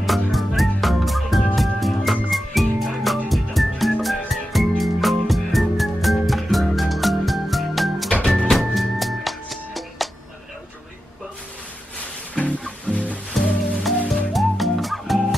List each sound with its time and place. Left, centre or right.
0.0 s music: centre
12.4 s music: left
14.3 s music: centre